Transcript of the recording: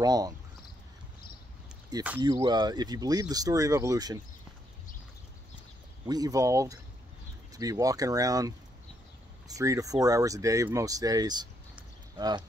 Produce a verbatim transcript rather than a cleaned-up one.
Wrong. If you, uh, if you believe the story of evolution, we evolved to be walking around three to four hours a day most days, uh,